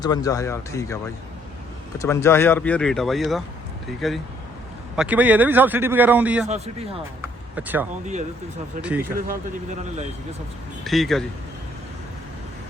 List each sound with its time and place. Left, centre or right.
0.0 s speech: centre
2.0 s a man's voice: centre
6.5 s a man's voice: right
7.5 s speech: centre
9.1 s speech: right
10.8 s a man's voice: centre